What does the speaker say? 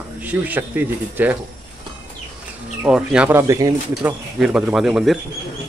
शिव शक्ति जी की जय हो। और यहाँ पर आप देखेंगे मित्रों वीरभद्र महादेव मंदिर।